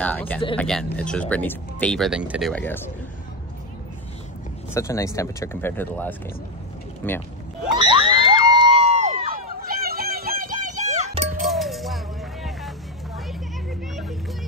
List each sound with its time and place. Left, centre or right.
0.0 s speech: centre
4.7 s speech: centre
7.7 s crowd: centre
11.4 s music: centre